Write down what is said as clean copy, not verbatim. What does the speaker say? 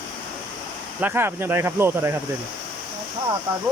ราคาเป็นยังไงครับโลเท่าไหร่ครับเดี๋ยวนี้ ราคาก็โล